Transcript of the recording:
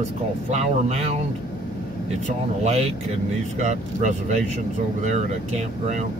It's called Flower Mound. It's on a lake, and he's got reservations over there at a campground.